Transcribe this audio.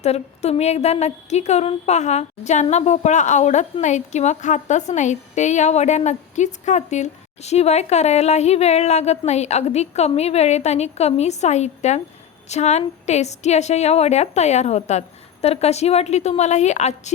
तर तुम्ही एकदा नक्की करून पहा. ज्यांना भोपळा आवडत नाहीत किंवा खातच नाहीत ते या वड्या नक्कीच खातील. शिवाय करायलाही वेळ लागत नाही. अगदी कमी वेळेत आणि कमी साहित्यात छान टेस्टी अशा या वड्या तयार होतात. तर कशी वाटली तुम्हाला ही आजची?